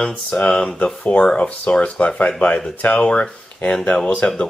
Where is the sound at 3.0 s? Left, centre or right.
Left.